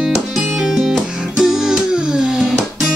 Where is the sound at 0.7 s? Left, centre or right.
Centre.